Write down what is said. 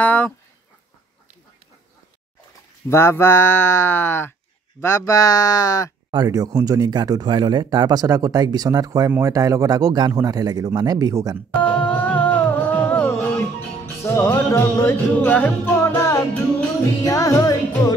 বাবা বাবা। আৰু দিয়ক, সোণজনীক গাটো ধুৱাই ল'লে। তাৰ পাছত আকৌ তাইক বিচনাত শুৱাই মই তাইৰ লগত আকৌ গান শুনাতহে লাগিলোঁ, মানে বিহু গান। চহৰলৈ যোৱাৰ পৰা ধুনীয়া হৈ।